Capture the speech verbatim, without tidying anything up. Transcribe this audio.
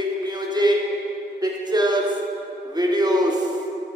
Music, pictures, videos.